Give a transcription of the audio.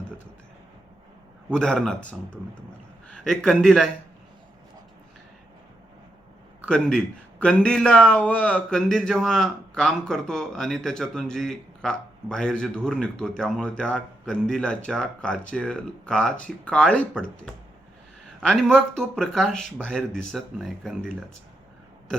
मदत होते. उदाहरणार्थ सांगतो मी तुम्हाला, एक कंदील आहे. कंदील जेव्हा काम करतो आणि त्याच्यातून जी बाहेर जे धूर निघतो, त्यामुळे त्या कंदिलाच्या काच ही काळी पडते आणि मग तो प्रकाश बाहेर दिसत नाही कंदिलाचा.